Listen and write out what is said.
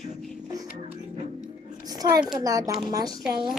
Sayfalardan başlayalım.